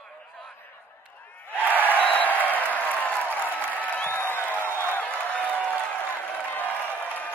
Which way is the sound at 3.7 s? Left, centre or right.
Left.